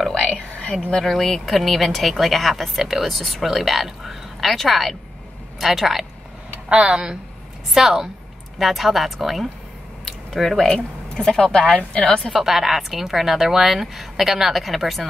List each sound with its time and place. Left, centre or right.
0.3 s a sound: left
1.1 s speech: centre
6.9 s speech: right
7.7 s a woman's voice: centre
10.0 s a sound: centre
10.7 s speech: centre
11.6 s a woman's voice: left
12.3 s a woman's voice: centre